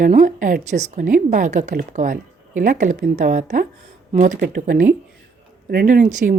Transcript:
Add చేసుకొని బాగా కలుపుకోవాలి. ఇలా కలిపిన తర్వాత మూత పెట్టుకొని 2 నుంచి